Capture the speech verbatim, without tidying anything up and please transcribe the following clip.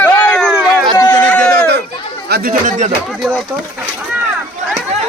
আর দুজনে দিয়ে দাও তো, আর দুজনে দিয়ে দাও। দিয়ে দাও তো।